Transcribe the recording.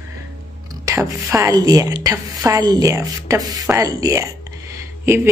Tafalia, Tafalia, Tafalia. Hivi.